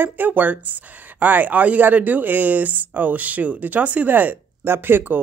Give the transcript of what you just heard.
It works. All right, all you got to do is, oh shoot, did y'all see that pickle?